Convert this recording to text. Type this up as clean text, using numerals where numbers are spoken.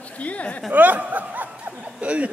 Acho que é.